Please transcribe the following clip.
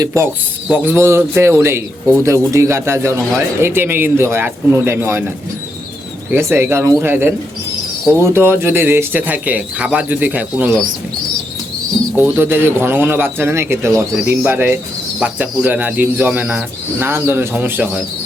Pox pox বলতে ওটাই কবুতর গুটি কাটা যখন হয় এই টাইমে কিন্তু হয়, আর কোনো টাইমে হয় না, ঠিক আছে? এই কারণে উঠাই দেন। কবুতর যদি রেস্টে থাকে, খাবার যদি খায়, কোনো লস নেই। কবুতরদের যদি ঘন ঘন বাচ্চা নেয় না, খেতে লস হয়, ডিম বাড়ে, বাচ্চা ফুটে না, ডিম জমে না, নানান ধরনের সমস্যা হয়।